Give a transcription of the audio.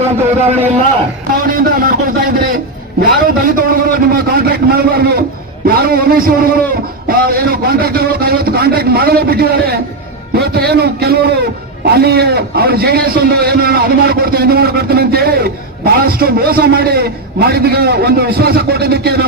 ಅಂತ ಉದಾಹರಣೆ ಇಲ್ಲ. ಭಾವನೆಯಿಂದ ನಡ್ಕೊಳ್ತಾ ಇದ್ರಿ. ಯಾರು ದಲಿತ ಹುಡುಗರು ನಿಮ್ಮ ಕಾಂಟ್ರಾಕ್ಟ್ ಮಾಡಬಾರ್ದು, ಯಾರು ಒಬಿಸಿ ಹುಡುಗರು ಏನು ಕಾಂಟ್ರಾಕ್ಟ್ಗಳು ಇವತ್ತು ಕಾಂಟ್ರಾಕ್ಟ್ ಮಾಡಲೇ ಬಿಟ್ಟಿದ್ದಾರೆ. ಇವತ್ತು ಏನು ಕೆಲವರು ಅಲ್ಲಿ ಅವ್ರ ಜೆಡಿಎಸ್ ಒಂದು ಏನು ಅದು ಮಾಡ್ಕೊಡ್ತೀನಿ, ಇದು ಮಾಡ್ಕೊಡ್ತೀನಿ ಅಂತ ಹೇಳಿ ಬಹಳಷ್ಟು ಮೋಸ ಮಾಡಿದ ಒಂದು ವಿಶ್ವಾಸ ಕೊಟ್ಟಿದ್ದಕ್ಕೆ.